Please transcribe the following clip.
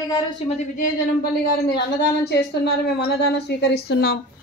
గారు, శ్రీమతి విజయ జనంపల్లి గారు, మీరు అన్నదానం చేస్తున్నారు, మేము అన్నదానం స్వీకరిస్తున్నాం.